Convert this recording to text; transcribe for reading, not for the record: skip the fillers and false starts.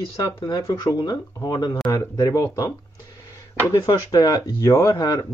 Visa att den här funktionen har den här derivatan. Och det första jag gör här,